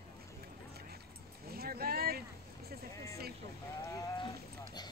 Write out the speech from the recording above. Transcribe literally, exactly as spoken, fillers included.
More bud. He says I feel safer.